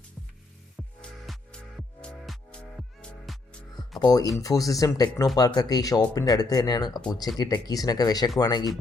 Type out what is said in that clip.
അപ്പോൾ ഇൻഫോസിസും ടെക്നോ പാർക്കൊക്കെ ഈ ഷോപ്പിന്റെ അടുത്ത് തന്നെയാണ്. അപ്പോൾ ഉച്ചയ്ക്ക് ടെക്കീസിനൊക്കെ വിശക്കുവാണെങ്കിൽ